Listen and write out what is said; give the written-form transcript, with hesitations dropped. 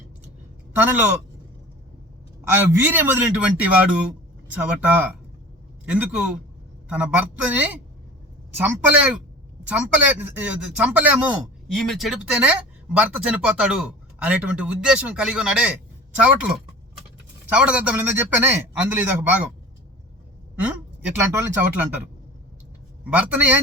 తనలో ఆ వీర్యం వదిలినటువంటి వాడు చవట. ఎందుకు? తన భర్తని చంపలేము, ఈమె చెడిపితేనే భర్త చనిపోతాడు అనేటువంటి ఉద్దేశం కలిగి ఉన్నాడే చవటలు. చవట దద్దమ్మలు ఎందుకు చెప్పానే, అందులో ఇది ఒక భాగం. ఇట్లాంటి వాళ్ళని చవట్లు అంటారు. భర్తని ఏం